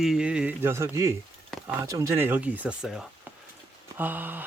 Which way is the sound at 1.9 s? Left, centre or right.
Centre.